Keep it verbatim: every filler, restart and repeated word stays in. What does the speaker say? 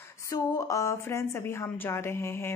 सो friends, अभी हम जा रहे हैं।